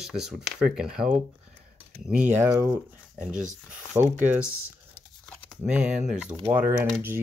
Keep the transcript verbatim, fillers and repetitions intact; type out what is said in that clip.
This would freaking help me out and just focus. Man, there's the water energy.